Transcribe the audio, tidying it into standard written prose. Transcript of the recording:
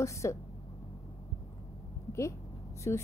Okey.